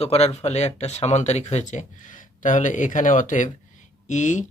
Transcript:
করার ফলে একটা সামান্তরিক হয়েছে। তাহলে এখানে অতএব ই।